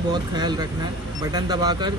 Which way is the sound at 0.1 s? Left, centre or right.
Centre.